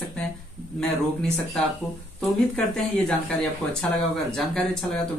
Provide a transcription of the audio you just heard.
सकते हैं, मैं रोक नहीं सकता आपको। तो उम्मीद करते हैं ये जानकारी आपको अच्छा लगा होगा। अगर जानकारी अच्छा लगा तो।